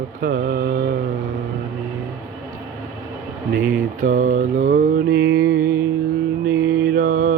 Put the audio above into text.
খানি। নিতল নীল।